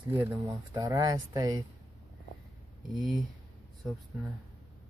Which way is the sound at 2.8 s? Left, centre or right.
Centre.